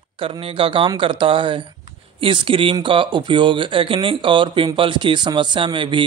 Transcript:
करने का काम करता है। इस क्रीम का उपयोग एक्ने और पिंपल्स की समस्या में भी।